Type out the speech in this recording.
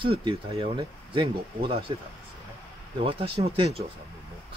2っていうタイヤをね、前後オーダーしてたんですよね。で、私も店長さんももう